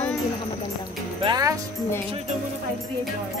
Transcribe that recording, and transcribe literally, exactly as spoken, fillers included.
Ang pinakamagandang view. Bash! Ne. Picture daw muna tayo sa bar.